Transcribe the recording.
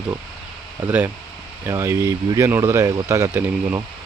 ಆದರೆ ಈ ವಿಡಿಯೋ ನೋಡಿದ್ರೆ ಗೊತ್ತಾಗತ್ತೆ ನಿಮಗೂ.